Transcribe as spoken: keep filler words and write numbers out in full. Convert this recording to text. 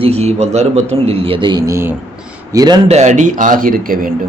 வதர்பத்துன் லில் யதைனி, இரண்டு அடி ஆகியிருக்க வேண்டும்.